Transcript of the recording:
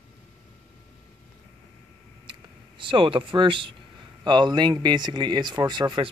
So the first link basically is for Surface.